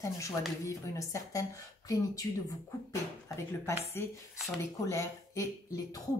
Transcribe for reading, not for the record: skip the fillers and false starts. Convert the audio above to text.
Joie de vivre, une certaine plénitude, vous coupez avec le passé sur les colères et les troubles.